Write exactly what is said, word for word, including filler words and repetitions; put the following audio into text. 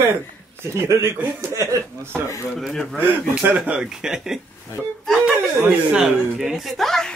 Señor Cooper. What's up, brother? What up, gang? What's up, gangsta?